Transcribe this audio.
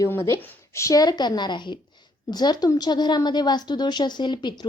व्हिडिओमध्ये शेअर करणार आहेत. जर तुमच्या घरामध्ये वास्तुदोष असेल, पितृ